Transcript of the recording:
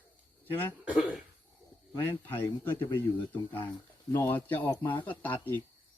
ใช่ไหม เพราะฉะนั้นไผ่มันก็จะไปอยู่ตรงกลางหน่อจะออกมาก็ตัดอีก